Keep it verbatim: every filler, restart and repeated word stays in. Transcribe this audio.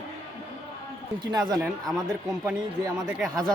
কি না জানেন, আমাদের কোম্পানি যে আমাদেরকে হাজার।